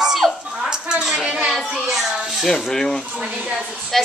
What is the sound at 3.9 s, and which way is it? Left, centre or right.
Speech, centre.